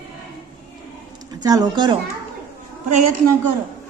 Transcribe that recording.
ચાલો કરો, પ્રયત્ન કરો.